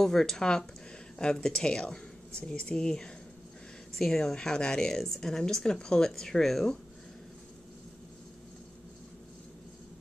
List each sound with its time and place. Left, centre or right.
0.0 s a woman's voice: centre